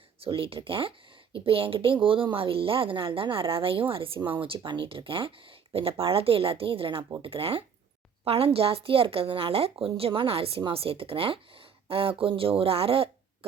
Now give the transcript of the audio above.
சொல்லிகிட்ருக்கேன். இப்போ என்கிட்டையும் கோதுமை மாவு இல்லை, அதனால தான் நான் ரவையும் அரிசி மாவும் வச்சு பண்ணிகிட்ருக்கேன். இப்போ இந்த பழத்தை எல்லாத்தையும் இதில் நான் போட்டுக்கிறேன். பழம் ஜாஸ்தியாக இருக்கிறதுனால கொஞ்சமாக நான் அரிசி மாவு சேர்த்துக்கிறேன். கொஞ்சம் ஒரு அரை.